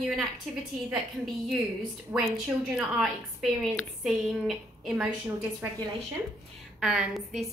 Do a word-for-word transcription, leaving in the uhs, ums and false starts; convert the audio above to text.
You an activity that can be used when children are experiencing emotional dysregulation, and this